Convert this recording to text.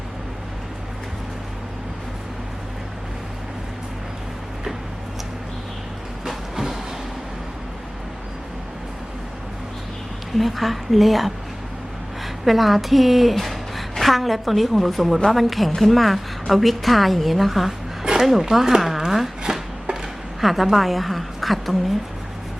เห็นไหมคะเรียบ เวลาที่ ข้างเล็บตรงนี้ของหนูสมมติว่ามันแข็งขึ้นมาเอาวิกทาอย่างนี้นะคะ แล้วหนูก็หาตะไบอะค่ะ ขัดตรงนี้